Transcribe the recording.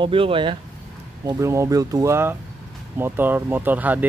Mobil Pak ya, mobil-mobil tua, motor-motor HD.